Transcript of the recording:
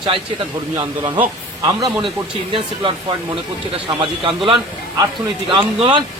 চাইছি এটা ধর্মীয় আন্দোলন হোক। আমরা মনে করছি, Indian secular front মনে করছি এটা সামাজিক আন্দোলন, অর্থনৈতিক আন্দোলন।